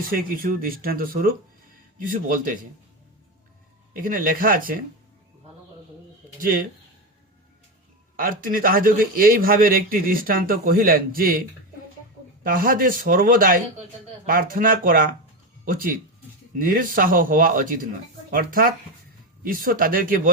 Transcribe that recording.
বিষয়ে কিছু দৃষ্টান্ত স্বরূপ কিছু বলতেছে। এখানে লেখা আছে যে, আর তিনি তাহাদেরকে এইভাবে একটি দৃষ্টান্ত কহিলেন যে, তাহাদের সর্বদাই প্রার্থনা করা উচিত, নিরুৎসাহ হওয়া উচিত নয়। অর্থাৎ ঈশ্বর তাদেরকে।